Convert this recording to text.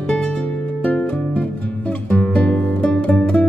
(no speech)